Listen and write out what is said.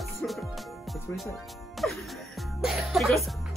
That's what he said. He goes.